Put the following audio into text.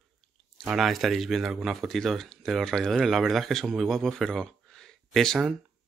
Ahora estaréis viendo algunas fotitos de los radiadores. La verdad es que son muy guapos, pero pesan.